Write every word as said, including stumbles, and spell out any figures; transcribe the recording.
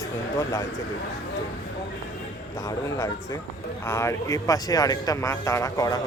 সুন্দর লাগছে দেখতে, দারুণ লাগছে। আর এ পাশে আরেকটা মা তারা করা।